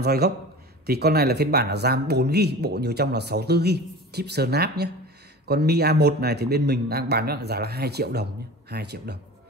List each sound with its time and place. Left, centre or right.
0.0 s a man's voice: right